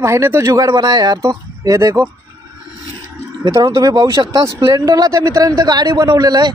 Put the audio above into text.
भाई ने तो जुगाड बनाया यार. तो ये देखो मित्रांनो, तुम्ही पाहू शकता, स्प्लेंडरला त्या मित्रांनी तर गाडी बनवलेलं आहे.